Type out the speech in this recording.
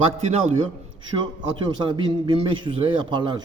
Vaktini alıyor. Şu atıyorum sana 1000-1500 liraya yaparlar.